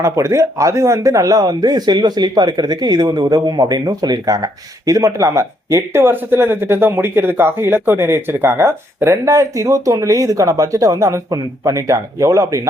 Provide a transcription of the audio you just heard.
காணப்படுது. அது வந்து நல்லா வந்து செல்வ செழிப்பா இருக்கிறதுக்கு இது வந்து உதவும் அப்படின்னு சொல்லியிருக்காங்க. இது மட்டும் இல்லாம 8 வருஷத்துல இந்த திட்டத்தை முடிக்கிறதுக்காக இலக்கு நிறைவேற்றிருக்காங்க. 2021லயே இதுக்கான பட்ஜெட்டை வந்து அனௌன்ஸ் பண்ணிட்டாங்க. எவ்வளவு அப்படின்னா